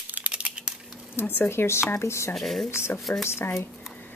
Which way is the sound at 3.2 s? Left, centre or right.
Left.